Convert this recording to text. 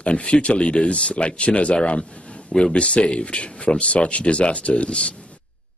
And future leaders like Chinazaram will be saved from such disasters.